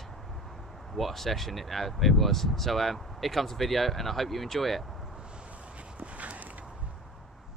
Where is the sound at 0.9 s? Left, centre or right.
Centre.